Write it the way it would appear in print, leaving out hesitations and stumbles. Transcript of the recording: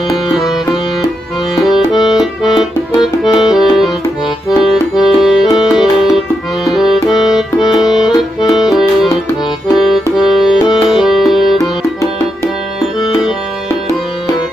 (no speech)